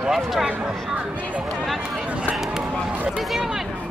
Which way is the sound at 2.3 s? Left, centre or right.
Centre.